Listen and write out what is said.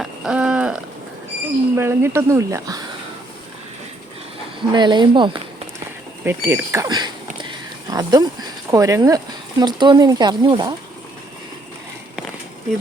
വിളഞ്ഞിട്ടൊന്നുമില്ല. വിളയുമ്പോൾ വെട്ടിയെടുക്കാം. അതും കുരങ്ങ് നിർത്തുമെന്ന് എനിക്ക് അറിഞ്ഞൂടാ.